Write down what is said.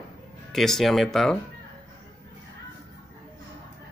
Case-nya metal.